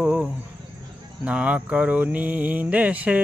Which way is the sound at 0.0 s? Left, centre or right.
Centre.